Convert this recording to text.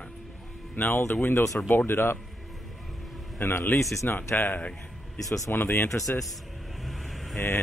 Now all the windows are boarded up, and at least it's not tagged. This was one of the entrances, and